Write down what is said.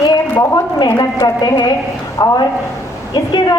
बहुत मेहनत करते हैं और इसके द्वारा।